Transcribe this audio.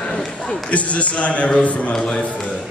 This is a song I wrote for my wife.